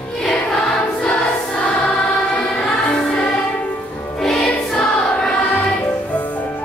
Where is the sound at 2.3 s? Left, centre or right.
Centre.